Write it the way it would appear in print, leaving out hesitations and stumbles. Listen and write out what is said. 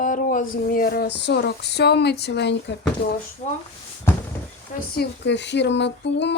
Розмір 47, ціленька підошва. Кросівки фірми Puma.